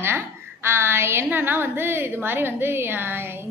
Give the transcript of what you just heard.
என்னன்னா வந்து இது மாதிரி வந்து.